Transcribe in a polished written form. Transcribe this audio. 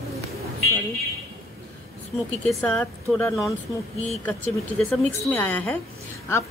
Sorry, smoky के साथ थोड़ा नॉन स्मोकी कच्चे मिट्टी जैसा मिक्स में आया है। आप।